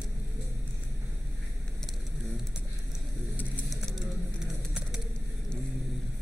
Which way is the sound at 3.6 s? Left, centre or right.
Centre.